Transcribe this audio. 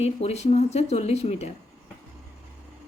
পরিসীমা হচ্ছে 40 মিটার।